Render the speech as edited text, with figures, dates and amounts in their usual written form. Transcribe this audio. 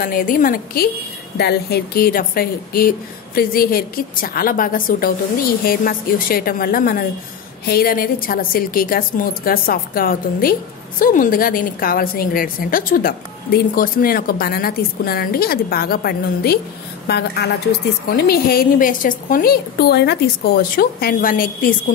అనేది మనకి డల్ హెయిర్కి, రఫ్ హెయిర్కి, ఫ్రిజీ హెయిర్కి చాలా బాగా సూట్ అవుతుంది. ఈ hair mask use చేయటం వల్ల మన హెయిర్ అనేది చాలా సిల్కీగా, స్మూత్గా, సాఫ్ట్గా అవుతుంది. సో ముందుగా దీనికి కావాల్సిన ఇంగ్రీడియంట్స్ ఏంటో చూద్దాం. దీనికోసం నేను ఒక బనానా తీసుకున్నానండి. అది బాగా పండుంది. బాగా అలా చూసి తీసుకోండి. మీ హెయిర్ని బేస్ చేసుకొని 2 అయినా తీసుకోవచ్చు. అండ్ 1 ఎగ్ తీసుకున్నాను.